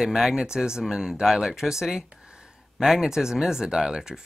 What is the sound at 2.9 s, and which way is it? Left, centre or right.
Speech, centre.